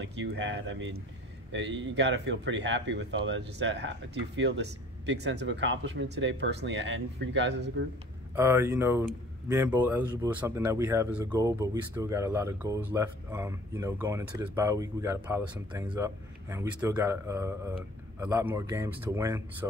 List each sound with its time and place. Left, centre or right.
0.0 s speech: right
8.4 s speech: centre